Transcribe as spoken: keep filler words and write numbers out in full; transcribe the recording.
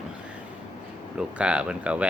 ลูกค้าเพิ่นก็แวะ